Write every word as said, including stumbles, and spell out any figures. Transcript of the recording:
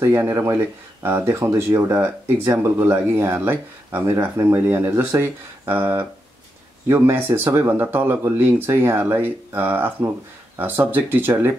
यहाँनिर मैले देखाउँदैछु एउटा इक्जाम्पलको लागि यहाँहरूलाई मेरो आफ्नै मैले यहाँनिर जस्तै यो म्यासेज सबैभन्दा तलको लिङ्क चाहिँ यहाँहरूलाई आफ्नो सब्जेक्ट टिचरले।